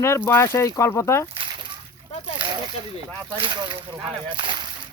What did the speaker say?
বয়স এই কল্পতা?